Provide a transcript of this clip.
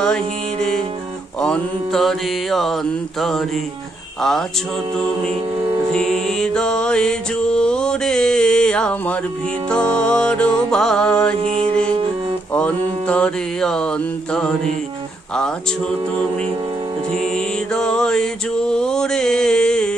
বাহিরে, অন্তরে অন্তরে আছো তুমি হৃদয় জুড়ে। আমার ভিতর বাহিরে, অন্তরে অন্তরে আছো তুমি হৃদয় জুড়ে।